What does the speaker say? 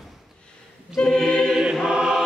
Die